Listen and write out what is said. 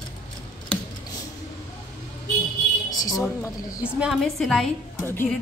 और इसमें हमें सिलाई धीरे।